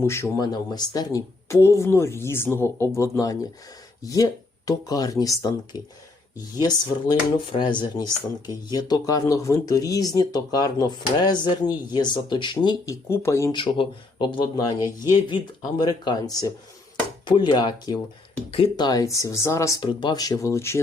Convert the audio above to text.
Що в мене в майстерні повно різного обладнання. Є токарні станки, є сверлильно-фрезерні станки, є токарно-гвинторізні, токарно-фрезерні, є заточні і купа іншого обладнання. Є від американців, поляків, китайців. Зараз придбав ще величезний.